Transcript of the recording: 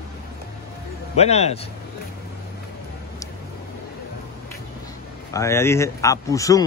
Buenas. Ah, ya dije Apuzún.